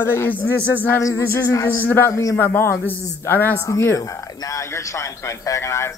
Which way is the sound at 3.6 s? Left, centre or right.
Left.